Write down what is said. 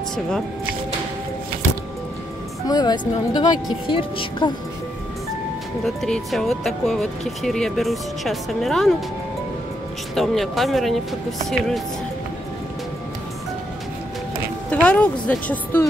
Мы возьмем два кефирчика до третьего. Вот такой вот кефир я беру сейчас Амирану. Что у меня камера не фокусируется. Творог зачастую